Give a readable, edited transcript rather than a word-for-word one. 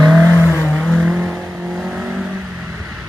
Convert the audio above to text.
(no speech)